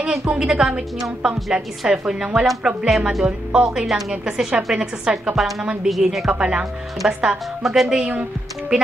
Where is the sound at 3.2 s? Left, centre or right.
Right; by 5.5 s centre.